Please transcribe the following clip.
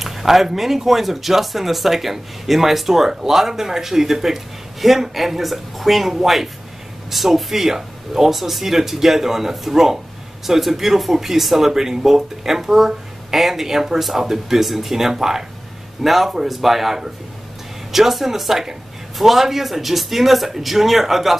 I have many coins of Justin II in my store. A lot of them actually depict him and his queen wife, Sophia, also seated together on a throne. So it's a beautiful piece celebrating both the emperor and the empress of the Byzantine Empire. Now for his biography. Justin II, Flavius Justinus Jr. Augustus.